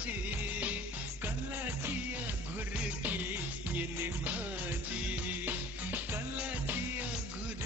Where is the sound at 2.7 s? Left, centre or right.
Right.